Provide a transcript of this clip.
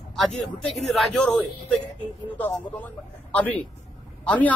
আজি গোটেইখিনি ৰাইজৰ হৈ, গোটেইখিনি তিনিটা সংগঠনৰ আমি।